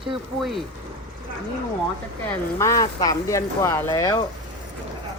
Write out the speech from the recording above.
ชื่อปุ้ย นี่หัวจะแก่งมาก3 เดือนกว่าแล้ว